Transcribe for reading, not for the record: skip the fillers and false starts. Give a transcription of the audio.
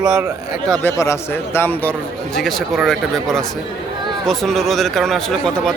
বলার একটা ব্যাপার আছে, দাম দর জিজ্ঞাসা করার একটা ব্যাপার আছে। প্রচণ্ড রোদের কারণে আসলে কথাবার্তা।